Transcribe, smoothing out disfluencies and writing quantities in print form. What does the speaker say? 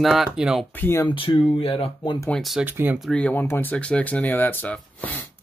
Not, you know, PM2 at a 1.6, PM3 at 1.66, any of that stuff.